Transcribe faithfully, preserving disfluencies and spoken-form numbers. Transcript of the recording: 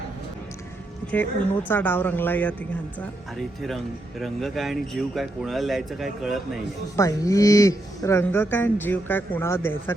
इथे उनोचा डाव रंगला या तिघांचा. अरे, इथे रंग रंग काय आणि जीव काय, कोणाला द्यायचं काय कळत नाही. बाई, रंग काय आणि जीव काय, कोणाला द्यायचा.